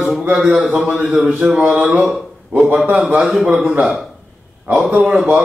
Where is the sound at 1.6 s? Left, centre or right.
Right.